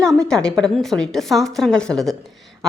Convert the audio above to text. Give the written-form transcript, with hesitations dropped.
எல்லாமே தடைப்படும்னு சொல்லிட்டு சாஸ்திரங்கள் சொல்லுது.